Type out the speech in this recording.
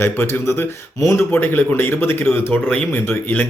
கைப்பற்றியிருந்தது. 3 போட்டிகளை கொண்ட 20க்கு 20 தொடரையும் இன்று இலங்கை